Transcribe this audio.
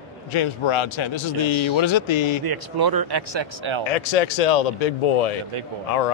James Baroud tent. This is the, what is it? The Exploder XXL. XXL, the big boy. The big boy. All right.